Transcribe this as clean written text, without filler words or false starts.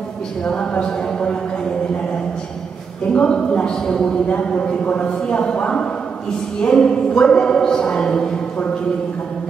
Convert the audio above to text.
Y se van a pasear por las calles de Larache. Tengo la seguridad porque conocí a Juan y si él puede, sale, porque le encanta.